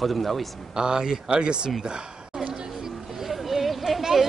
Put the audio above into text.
거듭나고 있습니다. 아, 예, 알겠습니다.